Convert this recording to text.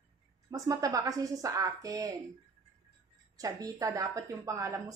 Mas mataba kasi siya sa akin. Chabita, dapat yung pangalan mo.